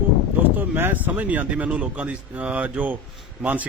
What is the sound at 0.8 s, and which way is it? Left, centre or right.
Speech, right.